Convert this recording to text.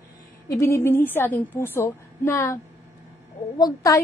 Ibinibinhi sa ating puso na huwag tayo